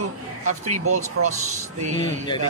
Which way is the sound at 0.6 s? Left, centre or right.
Right.